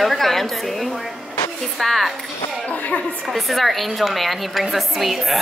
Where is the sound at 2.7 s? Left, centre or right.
Left.